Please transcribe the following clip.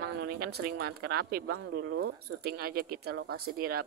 Mang Nuning kan sering banget ke Rapi Bang dulu, syuting aja kita lokasi di Rapi.